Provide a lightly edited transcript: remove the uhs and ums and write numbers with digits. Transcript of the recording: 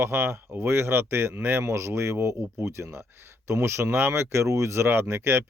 Виграти неможливо у Путіна, тому що нами керують зрадники.